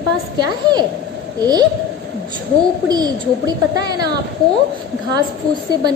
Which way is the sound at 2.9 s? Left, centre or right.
Centre.